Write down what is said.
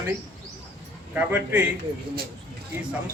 కాబట్టి ఈ సంస్థ.